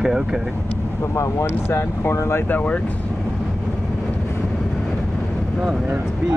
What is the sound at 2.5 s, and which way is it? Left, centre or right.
Speech, left.